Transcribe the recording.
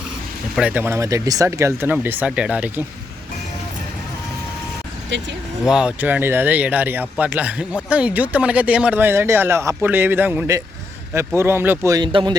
ఇప్పుడైతే మనమైతే డిసార్ట్కి వెళ్తున్నాం, డిసార్ట్ ఎడారికి. వావ్, చూడండి, ఇది అదే ఎడారి. అప్పట్లో మొత్తం ఇది చూస్తే మనకైతే ఏమర్థమైందండి, అలా అప్పుడు ఏ విధంగా ఉండే పూర్వంలో, ఇంతకుముందు.